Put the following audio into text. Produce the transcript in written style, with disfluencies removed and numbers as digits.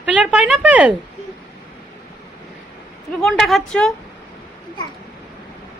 Apple আর pineapple? তুমি কোনটা খাচ্ছ?